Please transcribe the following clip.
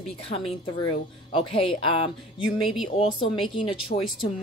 Be coming through, okay? You may be also making a choice to